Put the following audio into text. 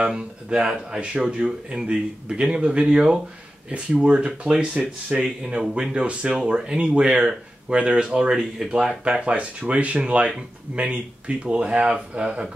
that I showed you in the beginning of the video. If you were to place it, say, in a windowsill or anywhere where there is already a black backlight situation, like many people have a